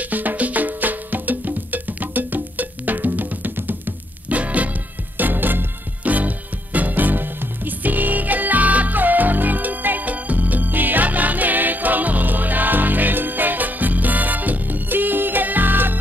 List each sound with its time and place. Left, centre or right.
0.0 s music: right
5.1 s music: right